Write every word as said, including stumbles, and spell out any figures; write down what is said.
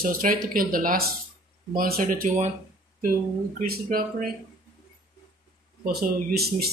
So try to kill the last monster that you want to increase the drop rate. Also use